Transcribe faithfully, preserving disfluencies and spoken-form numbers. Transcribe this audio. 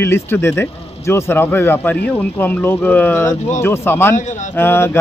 List दे दे, जो सराफा व्यापारी है उनको हम लोग जो सामान।